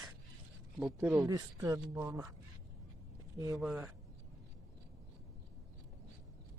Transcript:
बघतोय. दिसतात बघा, हे बघा.